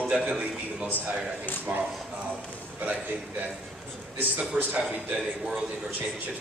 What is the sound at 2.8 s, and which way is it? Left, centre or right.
Speech, right.